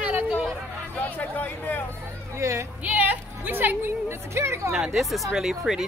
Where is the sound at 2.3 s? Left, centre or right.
Right.